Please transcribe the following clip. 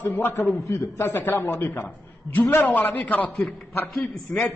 Murakaba mufiida, saasaa kalaam loo dhihi karaa. Jumlana waa la dhihi karaa tarkiib isnaad.